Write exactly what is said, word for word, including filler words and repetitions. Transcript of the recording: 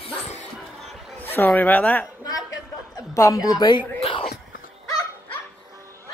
Sorry about that. Mark has got a Bumblebee.